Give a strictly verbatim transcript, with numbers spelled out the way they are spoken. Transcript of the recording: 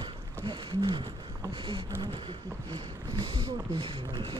ね、うん。あそこに話してきて、すごい天気になる。